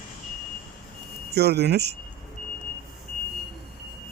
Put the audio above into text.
Gördüyünüz.